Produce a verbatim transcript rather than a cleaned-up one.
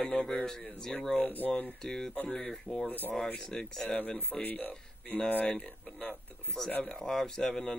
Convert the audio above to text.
Numbers zero, one, two, three, four, five, six, seven, eight, nine, but not to the first seven, five, seven,